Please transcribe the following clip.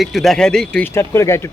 একটু দেখাই দিই, একটু স্টার্ট করে গাড়িটা।